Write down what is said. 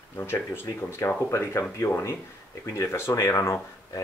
Non Champions League, come si chiama, Coppa dei Campioni, e quindi le persone erano